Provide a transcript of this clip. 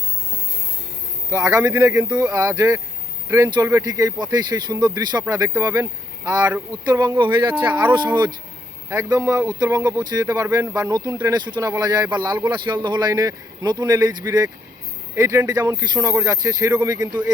তো আগামী দিনে কিন্তু যে ট্রেন চলবে ঠিক এই পথেই সেই সুন্দর দৃশ্য আপনারা দেখতে পাবেন। আর উত্তরবঙ্গ হয়ে যাচ্ছে আরও সহজ, একদম উত্তরবঙ্গ পৌঁছে যেতে পারবেন। বা নতুন ট্রেনের সূচনা বলা যায়, বা লালগোলা শিয়ালদহ লাইনে নতুন LHB rake, এই ট্রেনটি যেমন কৃষ্ণনগর যাচ্ছে সেই রকমই কিন্তু।